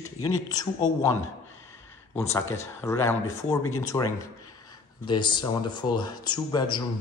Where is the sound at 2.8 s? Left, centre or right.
Centre.